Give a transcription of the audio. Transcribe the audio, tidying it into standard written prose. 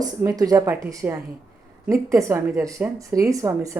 मी तुझ्या पाठीशी आहे. नित्य स्वामी दर्शन. श्री स्वामी.